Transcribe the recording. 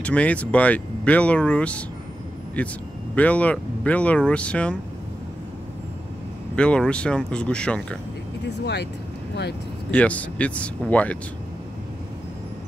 It made by Belarus. It's Belarusian сгущенка. It is white. White. Yes, it's white.